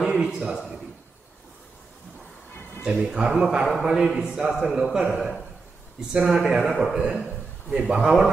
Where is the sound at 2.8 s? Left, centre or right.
Centre.